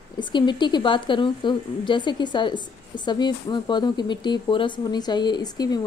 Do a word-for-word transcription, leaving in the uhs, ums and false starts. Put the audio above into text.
इसकी मिट्टी की बात करूं तो जैसे कि सभी पौधों की मिट्टी पोरस होनी चाहिए, इसकी भी।